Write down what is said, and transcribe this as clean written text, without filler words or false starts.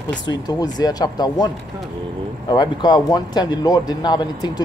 Pursuing to Hosea chapter 1. All right, because one time the Lord didn't have anything to